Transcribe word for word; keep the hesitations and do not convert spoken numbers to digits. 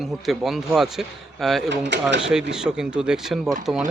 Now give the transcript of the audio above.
মুহূর্তে বন্ধ আছে আহ, এবং আহ, সেই দৃশ্য কিন্তু দেখছেন বর্তমানে।